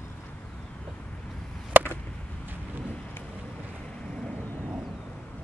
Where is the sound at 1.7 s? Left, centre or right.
Right.